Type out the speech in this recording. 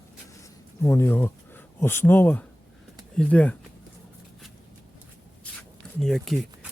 Вон його основа йде, які.